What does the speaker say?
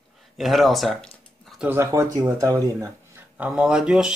Игрался, кто захватил это время. А молодежь.